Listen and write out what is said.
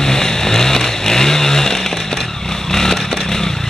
(no speech)